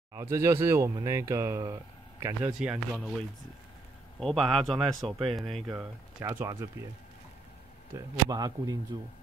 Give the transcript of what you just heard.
好，这就是我们那个感测器安装的位置。我把它装在手背的那个夹爪这边，对，我把它固定住。